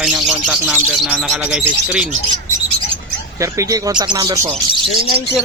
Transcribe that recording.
Kanyang contact number na nakalagay sa screen. Sir PJ, contact number po. 090.